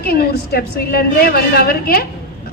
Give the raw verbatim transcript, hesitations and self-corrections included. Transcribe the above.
ನೂರು ಸ್ಟೆಪ್ಸ್, ಇಲ್ಲಾಂದ್ರೆ ಒಂದು ಅವರ್ಗೆ.